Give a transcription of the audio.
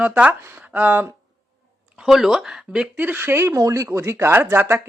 হলো ব্যক্তির সেই মৌলিক অধিকার যা তাকে